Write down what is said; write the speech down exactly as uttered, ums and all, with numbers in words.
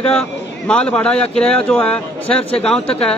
माल भाड़ा या किराया जो है शहर से गांव तक है।